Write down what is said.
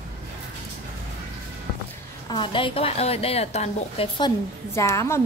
Đây các bạn ơi, đây là toàn bộ cái phần giá mà.